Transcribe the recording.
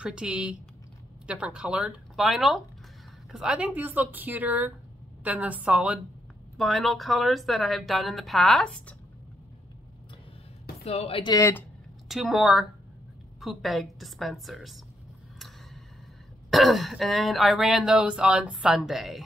Pretty different colored vinyl, because I think these look cuter than the solid vinyl colors that I have done in the past. So I did two more poop bag dispensers. And I ran those on Sunday.